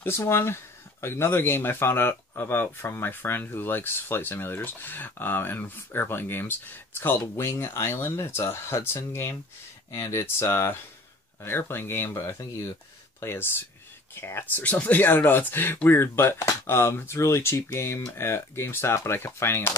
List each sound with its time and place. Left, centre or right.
0.0 s speech: left
12.1 s speech: left
13.2 s speech: left